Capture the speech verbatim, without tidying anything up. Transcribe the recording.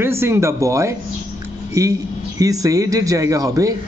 Addressing the boy, he he সেইডের জায়গা হবে।